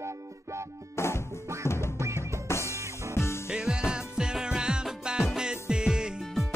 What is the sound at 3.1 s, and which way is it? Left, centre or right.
Music, left.